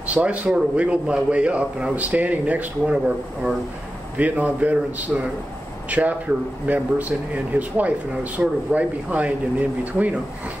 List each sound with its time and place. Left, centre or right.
0.1 s a man's voice: centre
4.2 s a man's voice: centre